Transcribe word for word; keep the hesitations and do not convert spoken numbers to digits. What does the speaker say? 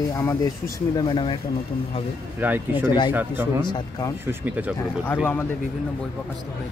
আমাদের সুস্মিতা ম্যাডাম একটা নতুন হবে রায় কিশোরী রায় কিশোরী সাতকাহন, সাতকাহন, সুস্মিতা চক্রবর্তী। আরও আমাদের বিভিন্ন বই প্রকাশিত হয়েছে।